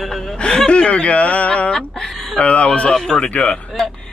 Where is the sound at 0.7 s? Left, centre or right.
Left.